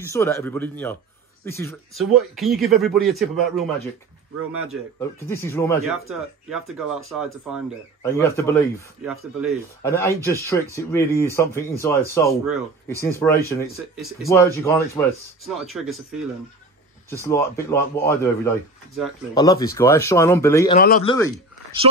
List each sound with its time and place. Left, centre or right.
0.0 s speech: centre
5.3 s speech: centre
8.0 s speech: centre
17.1 s speech: centre
20.7 s speech: left